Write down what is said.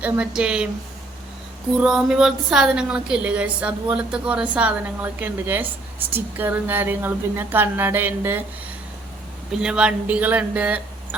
മറ്റേ കുറോമി പോലത്തെ സാധനങ്ങളൊക്കെ ഇല്ലേ ഗൈസ്, അതുപോലത്തെ കുറേ സാധനങ്ങളൊക്കെ ഉണ്ട് ഗൈസ്. സ്റ്റിക്കറും കാര്യങ്ങളും, പിന്നെ കണ്ണടയുണ്ട്, പിന്നെ വണ്ടികളുണ്ട്.